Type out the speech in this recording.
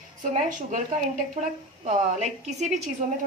सो मैं शुगर का इंटेक थोड़ा लाइक किसी भी चीज़ों में थोड़ा।